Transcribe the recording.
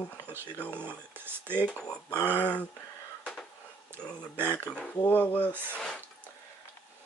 because you don't want it to stick or burn. Roll it back and forwards.